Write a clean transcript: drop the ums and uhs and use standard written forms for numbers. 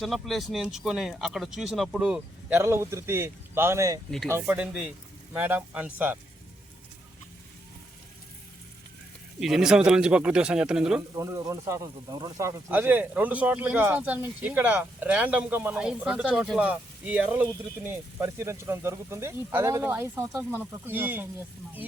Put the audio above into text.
చిన్న ప్లేస్ని ఎంచుకొని అక్కడ చూసినప్పుడు ఎర్రల ఉధృతి బాగానే కనపడింది madam and sir. ఇది ఎన్ని సంవత్సరాల నుంచి ప్రకృతి వ్యవసాయం చేస్తాను ఇందులో? రెండు సార్లు చూద్దాం, రెండు సార్లు. అదే రెండు చోట్లుగా సంవత్సరాల నుంచి? ఇక్కడ ర్యాండమ్ గా మనం రెండు 5 సంవత్సరాల చోట్ల ఈ ఎర్రల ఉధృతిని పరిశీలించడం జరుగుతుంది. ఈ పొలంలో 5 సంవత్సరాల నుంచి మనం ప్రకృతి వ్యవసాయం చేస్తున్నాం.